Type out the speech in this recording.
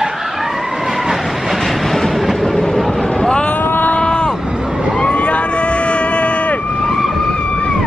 Oh! Yari!